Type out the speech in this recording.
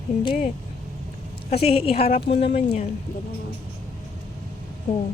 Hindi. Kasi iharap mo naman yan. Ganun ah. Oh.